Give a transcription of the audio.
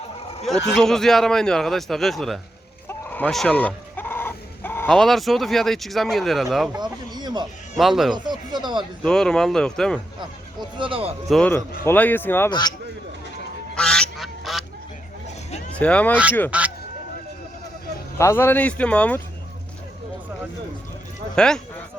39 diye aramayın diyor arkadaşlar, 40 lira. Maşallah. Havalar soğudu, fiyata hiç zam geldi herhalde abi. Abicim iyi mal. Mal da yok. 30'a da var bizde. Doğru, mal da yok değil mi? Hah, 30'a da var. Doğru. Kolay gelsin abi. Selamünaleyküm. Kazlara ne istiyor Mahmut? He?